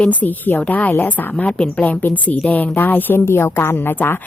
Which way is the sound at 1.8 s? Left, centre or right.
Left.